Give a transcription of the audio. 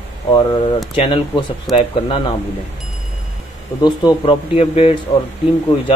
और चैनल को सब्सक्राइब करना ना भूलें। तो दोस्तों, प्रॉपर्टी अपडेट्स और टीम को इजाज़त।